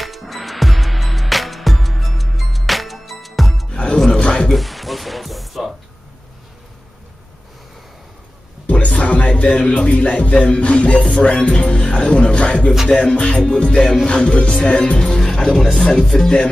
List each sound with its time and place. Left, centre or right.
0.0 s music: centre
3.7 s music: left
4.5 s music: centre
8.6 s speech: left
11.2 s music: left
11.5 s speech: left; by 16.3 s centre